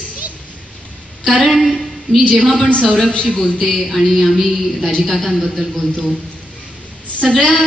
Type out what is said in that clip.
कारण मी जेव्हा पण सौरभशी बोलते आणि आम्ही दाजीकाकांबद्दल बोलतो, सगळ्या.